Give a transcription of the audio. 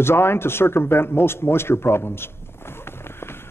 Designed to circumvent most moisture problems.